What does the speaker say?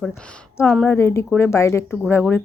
তো আমরা রেডি করে বাইরে একটু ঘোরাঘুরি।